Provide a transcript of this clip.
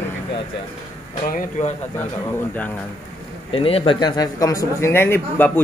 Gitu aja. Orangnya dua saja nggak apa-apa. Undangan. Ini bagian saya konsumsinya ini Mbak.